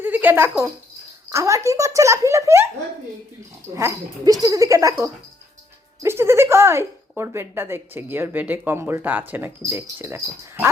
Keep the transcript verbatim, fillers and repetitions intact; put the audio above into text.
দিদিকে ডাকো। আবার কি করছে লাফিয়ে লাফিয়ে? হ্যাঁ, বৃষ্টি দিদিকে ডাকো। বৃষ্টি দিদি কই? ওর বেডটা দেখছে গিয়ে, ওর বেডে কম্বলটা আছে নাকি দেখছে, দেখো।